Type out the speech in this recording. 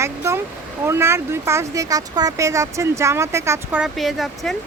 একদম ওড়নার দুই পাশ দিয়ে কাজ করা পেয়ে যাচ্ছেন, জামাতে কাজ করা পেয়ে যাচ্ছেন।